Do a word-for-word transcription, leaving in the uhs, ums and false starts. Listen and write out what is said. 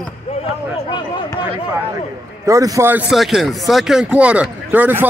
thirty-five seconds. Second quarter. thirty-five.